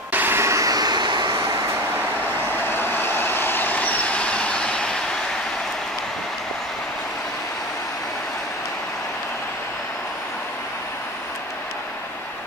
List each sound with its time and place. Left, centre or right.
0.1 s vehicle: right
0.4 s vehicle: right
2.7 s vehicle: left; by 4.8 s centre